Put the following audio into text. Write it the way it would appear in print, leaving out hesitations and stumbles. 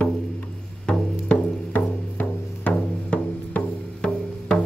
(no speech)